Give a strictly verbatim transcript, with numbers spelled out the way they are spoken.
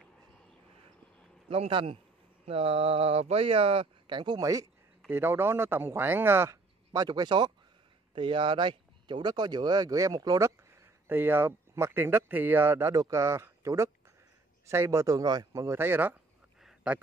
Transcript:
Long Thành uh, với uh, cảng Phú Mỹ thì đâu đó nó tầm khoảng uh, ba chục cây số. Thì uh, đây chủ đất có giữa gửi em một lô đất. Thì uh, mặt tiền đất thì uh, đã được uh, chủ đất xây bờ tường rồi, mọi người thấy rồi đó. Đã.